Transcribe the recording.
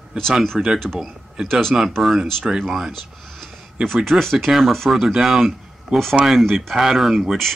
It's unpredictable. It does not burn in straight lines. If we drift the camera further down, we'll find the pattern which